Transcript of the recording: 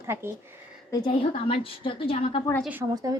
থাকে। তো যাই হোক, আমার যত জামা কাপড় আছে সমস্ত আমি।